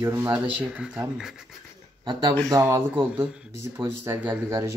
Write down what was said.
Yorumlarda şey yapın, tamam mı? Hatta bu davalık oldu. Bizi polisler geldi garaja.